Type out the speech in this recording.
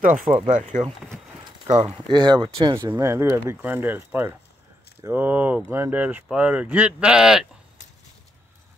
Stuff up back here. Cause it have a tendency, man. Look at that big granddaddy spider. Yo, granddaddy spider, get back!